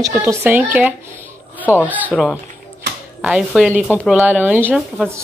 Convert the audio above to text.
Que eu tô sem, que é fósforo, ó. Aí foi ali, comprou laranja pra fazer.